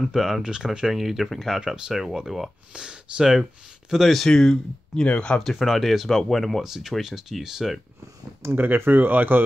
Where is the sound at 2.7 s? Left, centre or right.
Right.